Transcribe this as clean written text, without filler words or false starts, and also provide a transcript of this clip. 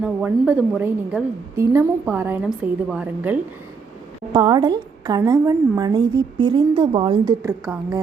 9 முறை நீங்கள் தினமும் பாராயணம் செய்து வாருங்கள். பாடல் கணவன் மனைவி பிரிந்து வாழ்ந்துட்டுருக்காங்க.